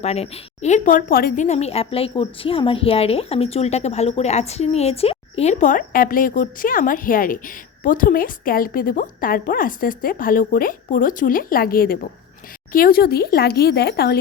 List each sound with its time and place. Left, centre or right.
0.0 s a woman's voice: left